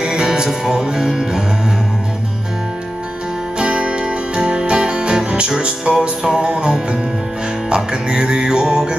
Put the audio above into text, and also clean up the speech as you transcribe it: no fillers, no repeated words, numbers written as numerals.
Are falling down. The church doors torn open, I can hear the organ.